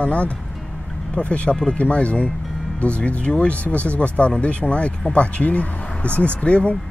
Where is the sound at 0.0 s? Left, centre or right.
Left.